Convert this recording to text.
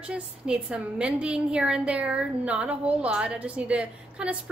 Just need some mending here and there, not a whole lot. I just need to kind of